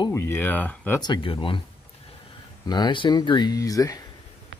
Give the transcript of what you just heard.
Oh yeah, that's a good one. Nice and greasy.